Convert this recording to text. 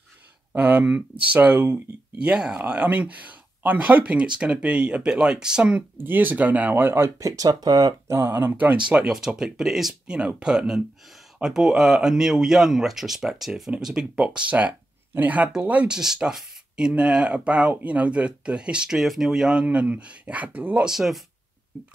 So, yeah, I mean, I'm hoping it's going to be a bit like some years ago now, I picked up, and I'm going slightly off topic, but it is, you know, pertinent. I bought a Neil Young retrospective, and it was a big box set, and it had loads of stuff in there about, you know, the history of Neil Young, and it had lots of